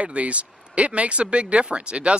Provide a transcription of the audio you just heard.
To these, it makes a big difference. It does.